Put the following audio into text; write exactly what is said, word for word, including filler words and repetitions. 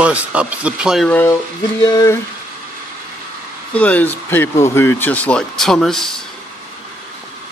Up the Plarail video for those people who just like Thomas.